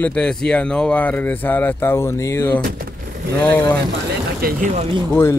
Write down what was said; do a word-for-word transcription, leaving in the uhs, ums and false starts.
Te decía, no vas a regresar a Estados Unidos. No vas. Maleta que lleva bien. Uy.